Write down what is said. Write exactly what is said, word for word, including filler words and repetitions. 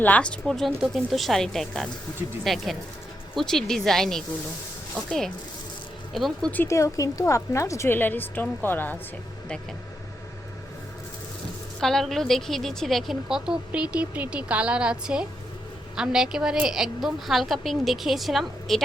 Last পর্যন্ত কিন্তু শাড়িটায় কাজ। দেখেন কুচির ডিজাইন এগুলো, ওকে। এবং কুচিতেও কিন্তু আপনার জুয়েলারি স্টোন করা আছে। দেখেন কালারগুলো দেখিয়ে দিচ্ছি, দেখেন কত pretty pretty colour আছে। আমরা একেবারে একদম হালকা পিঙ্ক দেখিয়েছিলাম, এটা।